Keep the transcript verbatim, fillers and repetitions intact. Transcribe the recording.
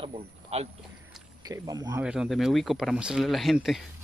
Árbol alto. Ok, vamos a ver dónde me ubico para mostrarle a la gente.